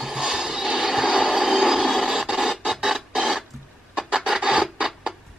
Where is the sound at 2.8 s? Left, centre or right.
Centre.